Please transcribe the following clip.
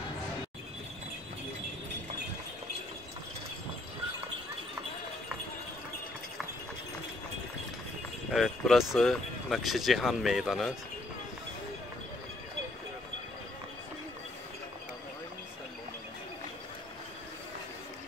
Evet, burası Nakşi Cihan Meydanı.